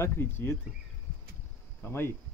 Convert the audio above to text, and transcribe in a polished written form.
Não acredito. Calma aí.